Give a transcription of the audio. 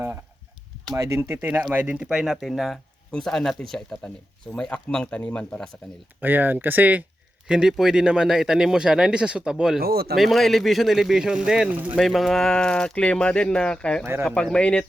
Ma-identify natin na kung saan natin siya itatanim. So may akmang taniman para sa kanila. Ayan, kasi hindi pwede naman na itanim mo siya na hindi siya suitable. Oo, tama. May mga elevation din. May mga klima din na kapag mainit,